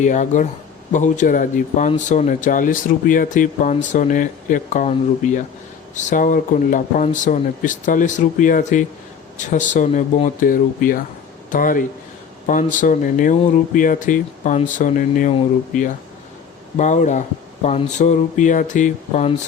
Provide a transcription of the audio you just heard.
આગળ બહુચરાજી 540 રૂપિયાથી 551 રૂપિયા. સાવરકુંડલા 545 રૂપિયાથી 672 રૂપિયા. ધારી 590 રૂપિયાથી 590 રૂપિયા. બાવળા 500 રૂપિયાથી 500.